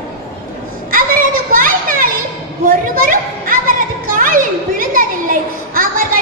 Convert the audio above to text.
அவரது வாழ்நாளில் ஒருவரும் அவரது காலில் விழுந்ததில்லை. அவர்கள்.